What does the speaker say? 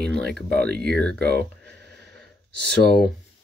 Like about a year ago. So.